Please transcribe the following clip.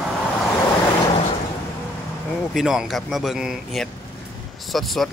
โอ้ พี่น้องครับ มาเบิ่งเห็ดสดๆ